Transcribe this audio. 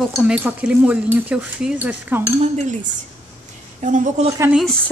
Vou comer com aquele molhinho que eu fiz, vai ficar uma delícia. Eu não vou colocar nem sal.